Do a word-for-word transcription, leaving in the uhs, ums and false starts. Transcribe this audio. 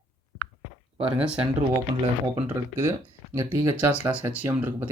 பாருங்கள், சென்டர் ஓப்பனில் ஓப்பன் இருக்குது. இங்கே டிஹெச்ஆர் ஸ்லாஷ் ஹெச்எம் இருக்குது.